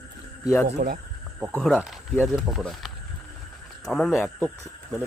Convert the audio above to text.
পেঁয়াজি পকোড়া। পকোড়া, পেঁয়াজের পকোড়া। আমার না এত মানে।